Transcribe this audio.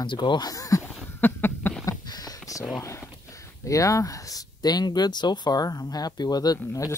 Ago. So yeah, it's dang good so far. I'm happy with it, and I just